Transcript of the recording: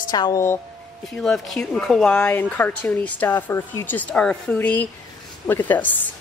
Towel. If you love cute and kawaii and cartoony stuff, or if you just are a foodie, look at this.